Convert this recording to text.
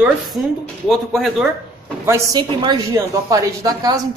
Fundo, o outro corredor vai sempre margeando a parede da casa.